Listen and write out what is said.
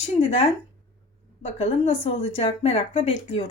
Şimdiden bakalım nasıl olacak, merakla bekliyorum.